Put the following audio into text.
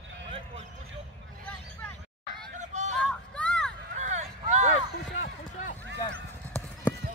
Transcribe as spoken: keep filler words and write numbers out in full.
Push up, push up.